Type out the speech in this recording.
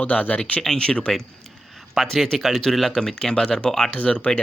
14,180 रुपये. पाथरी येथे काळी तुरीला कमीत कमी बाजारभाव 8,000 रुपये.